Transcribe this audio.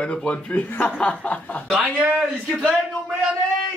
Brøndby. Drenge, I skal drikke nogle mere ned!